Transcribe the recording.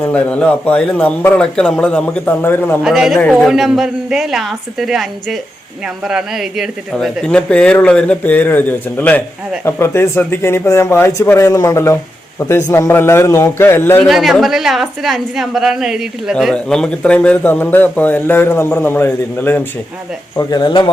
ഉണ്ടായിരുന്നല്ലോ. അപ്പൊ അതിൽ നമ്പറുകളൊക്കെ നമ്മൾ നമുക്ക് തന്നവരുടെ നമ്പറുകളെല്ലാം ഫോൺ നമ്പറിന്റെ ലാസ്റ്റത്തെ ഒരു 5 നമ്പറാണ് എഴുതിയെടുത്തിട്ടുള്ളത്. പിന്നെ പേരുള്ളവരുടെ പേര് എഴുതി വെച്ചിട്ടുണ്ട് അല്ലേ? അപ്പൊ പ്രത്യേകിച്ച് ശ്രദ്ധിക്കുക. ഇനിയിപ്പോ ഞാൻ വായിച്ച് പറയുന്നു വേണ്ടല്ലോ, പ്രത്യേകിച്ച് നമ്പർ എല്ലാവരും നോക്കുക. എല്ലാവരും നമ്പറിൽ ലാസ്റ്റ് ഒരു 5 നമ്പറാണ് എഴുതിയിട്ടുള്ളത്. അതെ, നമുക്ക് ഇത്രയും പേര് തന്നിട്ടുണ്ട്. അപ്പൊ എല്ലാവരും നമ്പർ നമ്മൾ എഴുതിയിട്ടുണ്ട് അല്ലേ ജംഷി? അതെ. ഓക്കെ, എല്ലാം.